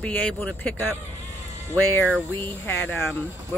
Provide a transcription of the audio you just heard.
Be able to pick up where we had, where